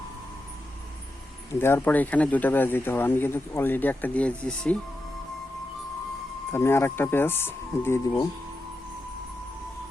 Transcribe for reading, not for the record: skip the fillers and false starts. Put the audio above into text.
দেওয়ার পরে এখানে দুইটা প্যাচ দিতে হবে। আমি কিন্তু অলরেডি একটা দিয়ে দিয়েছি, তো আমি আর একটা প্যাচ দিয়ে দিব।